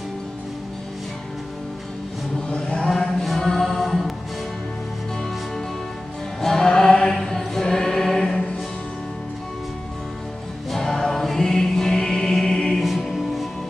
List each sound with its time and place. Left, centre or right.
2.5 s chant: centre
6.4 s music: centre
7.2 s choir: centre
10.7 s choir: centre
12.6 s music: centre